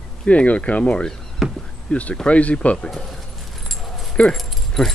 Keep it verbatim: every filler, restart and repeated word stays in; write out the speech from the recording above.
You ain't gonna come, are you? You're just a crazy puppy. Come here. Come here.